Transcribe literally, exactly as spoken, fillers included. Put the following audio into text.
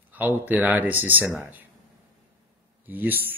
Alterar esse cenário. E isso